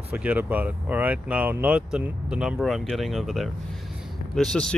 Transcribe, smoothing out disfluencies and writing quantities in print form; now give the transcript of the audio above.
Forget about it. All right, now note the number I'm getting over there. Let's just see.